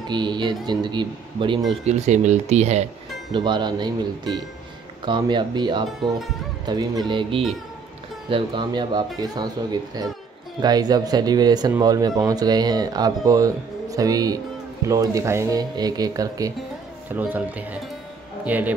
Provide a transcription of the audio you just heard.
कि ये ज़िंदगी बड़ी मुश्किल से मिलती है, दोबारा नहीं मिलती। कामयाबी आपको तभी मिलेगी जब कामयाब आपके सांसों की तरह। गाइस अब सेलिब्रेशन मॉल में पहुंच गए हैं, आपको सभी फ्लोर दिखाएंगे एक एक करके। चलो चलते हैं। ये।